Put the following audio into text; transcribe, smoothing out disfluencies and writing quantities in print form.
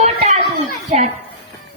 দুধ।